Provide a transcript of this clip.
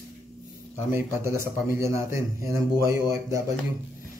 Para may padala sa pamilya natin. Yan ang buhay OFW.